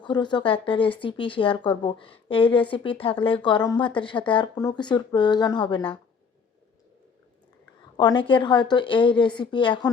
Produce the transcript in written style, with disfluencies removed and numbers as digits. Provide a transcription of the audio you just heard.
মুখরোচক একটা recipe share করব। এই রেসিপি থাকলে গরম ভাতের সাথে আর কোনো কিছুর প্রয়োজন হবে না। অনেকের হয়তো এই রেসিপি এখন।